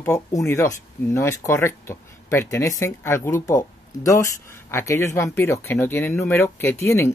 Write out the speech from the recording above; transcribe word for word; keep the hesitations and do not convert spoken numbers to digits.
uno y dos. No es correcto. Pertenecen al grupo dos aquellos vampiros que no tienen número, que tienen